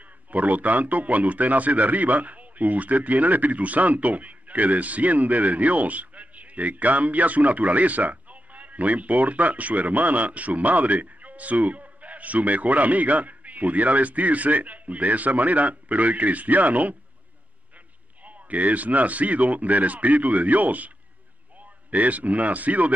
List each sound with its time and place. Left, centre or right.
0.0 s a man's voice: right
18.2 s a man's voice: right